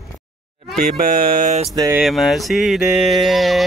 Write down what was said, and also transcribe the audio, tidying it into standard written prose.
Happy birthday Mas Ide.